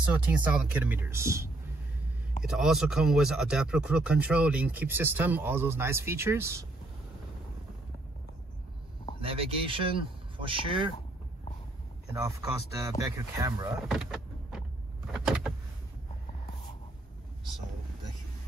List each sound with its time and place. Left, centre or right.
0.1 s speech: centre
9.2 s speech: right
12.1 s speech: centre
13.8 s power windows: centre